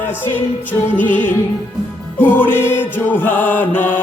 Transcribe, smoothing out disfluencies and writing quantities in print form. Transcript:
주님, 우리 주 하나님.